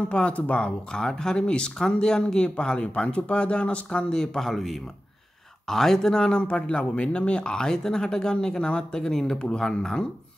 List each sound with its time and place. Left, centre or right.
0.1 s speech: left
4.2 s a man's voice: centre